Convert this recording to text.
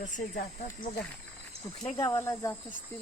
कसे जातात बघा, कुठल्या गावाला जात असतील.